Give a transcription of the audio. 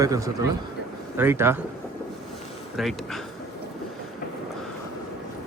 ಅನ್ಸುತ್ತಲ್ಲ, ರೈಟಾ? ರೈಟ್.